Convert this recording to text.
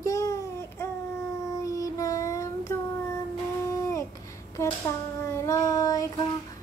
แยกเอ่ยน้ำท่วมเมฆกระต่ายลอยคอ